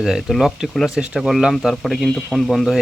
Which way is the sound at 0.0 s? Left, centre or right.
Centre.